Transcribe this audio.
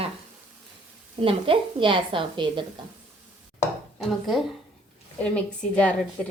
നമുക്ക് gas off ചെയ്തെടുക്കാം. നമുക്ക് ഒരു മിക്സി ജാർ എടുത്തിട്ട്.